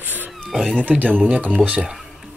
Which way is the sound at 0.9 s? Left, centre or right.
Right.